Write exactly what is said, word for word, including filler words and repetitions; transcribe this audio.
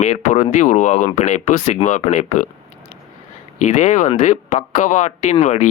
மேற்பொருந்தி உருவாகும் பிணைப்பு சிக்மா பிணைப்பு. இதே வந்து பக்கவாட்டின் வழி.